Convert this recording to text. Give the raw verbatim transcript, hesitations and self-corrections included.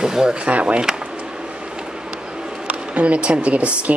Would work that way. I'm going to attempt to get a scan.